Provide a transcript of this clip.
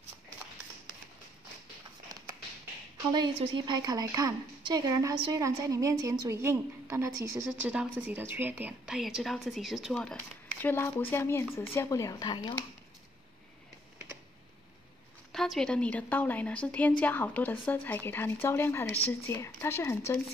好了，以主题牌卡来看，这个人他虽然在你面前嘴硬，但他其实是知道自己的缺点，他也知道自己是错的，却拉不下面子，下不了台哟。他觉得你的到来呢，是添加好多的色彩给他，你照亮他的世界，他是很珍惜。